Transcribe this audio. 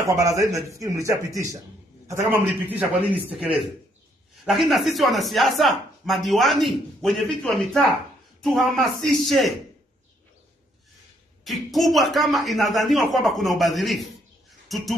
Kwa baraza hili nafikiri mlishapitisha. Hata kama mlipitisha, kwa nini isitekelezwe? Lakini na sisi wanasiasa, madiwani, wenye viti wa mitaa, tuhamasishe. Kikubwa, kama inadhaniwa kwamba kuna ubadhirifu,